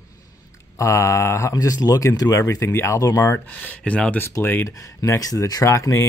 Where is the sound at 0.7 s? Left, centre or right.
Left.